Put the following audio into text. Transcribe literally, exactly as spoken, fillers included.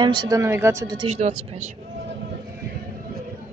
До навигации две тысячи двадцать пять.